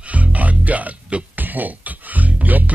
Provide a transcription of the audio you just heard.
I got the punk. Yup.